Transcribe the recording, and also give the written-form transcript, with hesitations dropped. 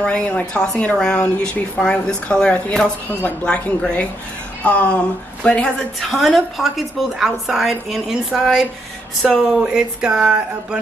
Running and like tossing it around, you should be fine with this color. I think it also comes like black and gray. But it has a ton of pockets both outside and inside. So it's got a bunch.